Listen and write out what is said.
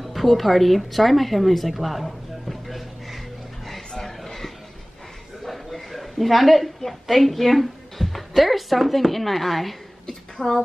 Pool party. Sorry my family's like loud. You found it? Yep. Thank you. There is something in my eye. It's probably.